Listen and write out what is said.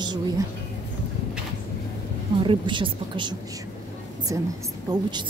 Я рыбу сейчас покажу еще. Цены, если получится.